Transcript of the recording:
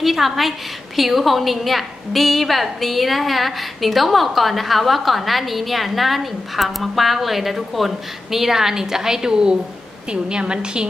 ที่ทำให้ผิวของหนิงเนี่ยดีแบบนี้นะคะหนิงต้องบอกก่อนนะคะว่าก่อนหน้านี้เนี่ยหน้าหนิงพังมากๆเลยนะทุกคนนี่นะคะหนิงจะให้ดูสิวเนี่ยมันทิ้ง